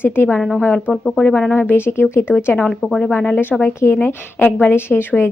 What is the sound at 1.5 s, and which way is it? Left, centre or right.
A woman's voice, left.